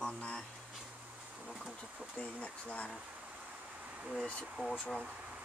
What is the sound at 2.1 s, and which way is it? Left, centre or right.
Speech, left.